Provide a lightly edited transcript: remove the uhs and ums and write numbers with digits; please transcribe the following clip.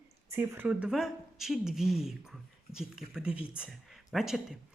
Цифру 2 чи двійку. Дітки, подивіться, бачите?